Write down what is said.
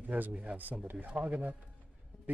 Because we have somebody hogging up.